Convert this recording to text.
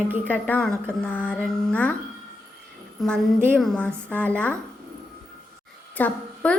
മാഗിക്കട്ട, ഉണക്കനാരങ്ങ, മന്തി മസാല, ചപ്പ്.